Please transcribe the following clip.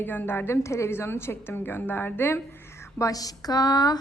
Gönderdim. Televizyonu çektim gönderdim. Başka.